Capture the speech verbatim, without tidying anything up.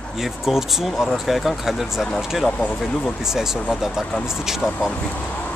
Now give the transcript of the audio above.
Եւ գործուն առարկայական քայլեր ձեռնարկեր ապահովելու, որպեսզի այսօրվա դատական նիստը չտապալվի։